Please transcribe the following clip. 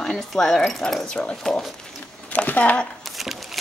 And it's leather. I thought it was really cool. Got that.